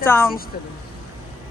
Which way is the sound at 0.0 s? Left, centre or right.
Centre.